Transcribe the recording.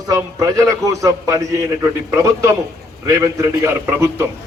ప్రజల కోసం పనిచేయనటువంటి ప్రభుత్వము రేవంత్ రెడ్డి గారి ప్రభుత్వం.